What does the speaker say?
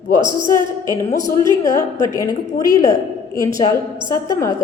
Vasu sir என்னமோ சொல்றீங்க, but எனக்கு புரியல என்றாள் சத்தமாக.